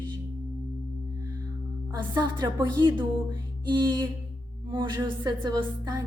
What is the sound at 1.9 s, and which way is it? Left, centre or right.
A woman's voice, centre.